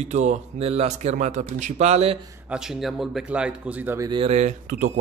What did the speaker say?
Nella schermata principale accendiamo il backlight così da vedere tutto.